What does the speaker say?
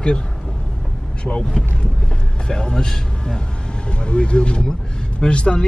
Sloop, vuilnis, ja, maar hoe je het wil noemen. Maar ze staan in